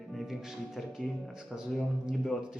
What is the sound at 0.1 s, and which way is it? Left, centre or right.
Speech, centre.